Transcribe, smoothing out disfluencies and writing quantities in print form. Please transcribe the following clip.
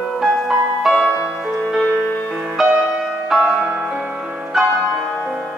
(no speech)